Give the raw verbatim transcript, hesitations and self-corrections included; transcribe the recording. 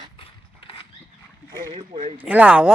એલા.